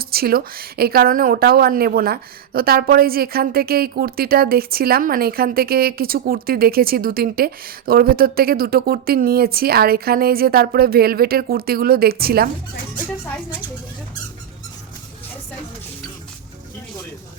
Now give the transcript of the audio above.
ছিল, এই কারণে ওটাও আর নেব না। তো তারপরে এই যে এখান থেকে এই কুর্তিটা দেখছিলাম, মানে এখান থেকে কিছু কুর্তি দেখেছি দু তিনটে, তো ওর ভেতর থেকে দুটো কুর্তি নিয়েছি। আর এখানে এই যে তারপরে ভেলভেটের কুর্তিগুলো দেখছিলাম।